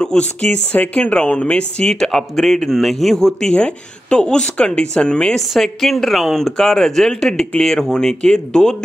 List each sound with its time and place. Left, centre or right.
0.0 s speech: centre
2.0 s speech: centre
5.4 s speech: centre